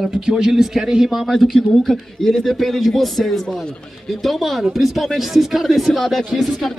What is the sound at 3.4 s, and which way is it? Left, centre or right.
Speech, left.